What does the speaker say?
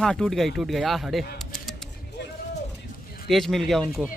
हाँ टूट गई, टूट गई। अरे पेच मिल गया उनको।